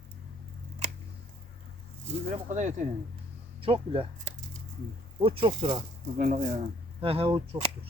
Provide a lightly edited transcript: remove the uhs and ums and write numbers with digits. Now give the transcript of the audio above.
Böyle bu kadar yeter yani. Çok bile. O çoktur ha. Uzunluğu yani. He he, o çoktur.